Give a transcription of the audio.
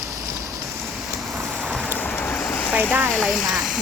ไปได้อะไรมา